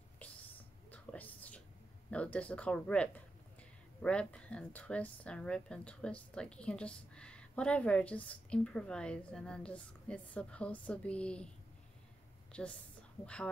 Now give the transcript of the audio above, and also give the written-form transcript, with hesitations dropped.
Twist. No, this is called rip. Rip and twist and rip and twist. Like, you can just, whatever, just improvise, and then just, it's supposed to be just how.